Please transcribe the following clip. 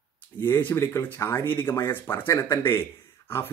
യേശുവിലേക്കുള്ള ശാരീരികമായ സ്പർശനത്തിന്റെ ആ.